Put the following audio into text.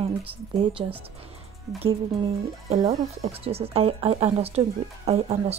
And they just giving me a lot of excuses. I understood.